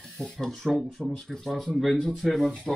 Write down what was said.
På pension, så man skal bare sådan vende sig til, at man står.